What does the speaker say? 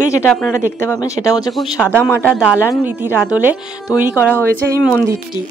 যেটা আপনারা দেখতে পাবেন সেটা হচ্ছে খুব সাদামাটা দালান রীতির আদলে তৈরি করা হয়েছে এই মন্দিরটি।